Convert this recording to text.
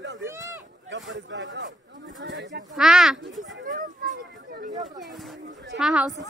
हाँ हाँ हाँ, उसी।